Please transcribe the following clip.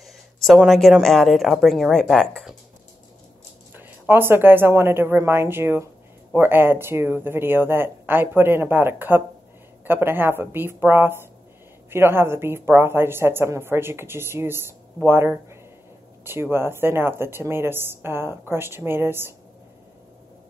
So when I get them added, I'll bring you right back. Also, guys, I wanted to remind you or add to the video that I put in about a cup, cup and a half of beef broth. If you don't have the beef broth, I just had some in the fridge. You could just use water to thin out the tomatoes, crushed tomatoes.